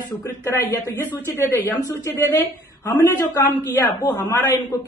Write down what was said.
स्वीकृत कराए, या तो ये सूची दे दे या हम सूची दे दें। हमने जो काम किया वो हमारा इनको।